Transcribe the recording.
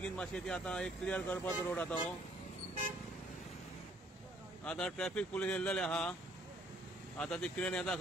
मातशें ती आतां एक क्लियर करपाचो रोड आतां हो. आतां ट्रॅफिक पुलीस येयल्लेले आहा. आतां ती क्रेन येता.